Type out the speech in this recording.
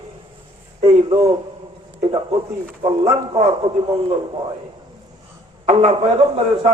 এই লোভ এটা অতি কল্যাণকর, অতি মঙ্গলময়। আল্লাহর পয়গম্বরের।